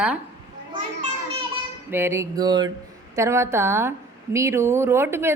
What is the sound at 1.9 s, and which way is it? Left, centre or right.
A woman's voice, centre.